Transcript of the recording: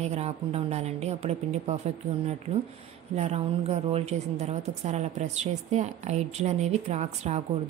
రాకుండా ఉండాలండి, అప్పుడే పిండి పర్ఫెక్ట్గా ఉన్నట్లు. ఇలా రౌండ్గా రోల్ చేసిన తర్వాత ఒకసారి అలా ప్రెస్ చేస్తే ఆ ఎడ్జ్లు అనేవి క్రాక్స్ రాకూడదు.